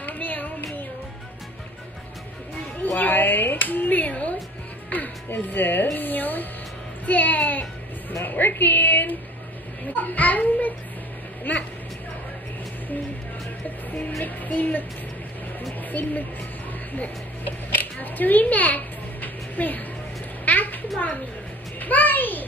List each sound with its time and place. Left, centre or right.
0.0 s music: left
2.8 s speech: left
4.9 s music: left
5.9 s speech: left
8.1 s a sound: left
9.9 s a sound: left
11.5 s vehicle: left
14.2 s music: left
16.0 s music: left
16.9 s a sound: left